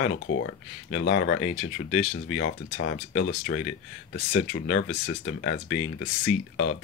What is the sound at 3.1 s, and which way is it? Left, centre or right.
Speech, left.